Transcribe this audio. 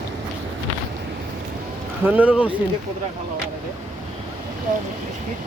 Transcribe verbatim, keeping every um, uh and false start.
অন্যরকম সিন।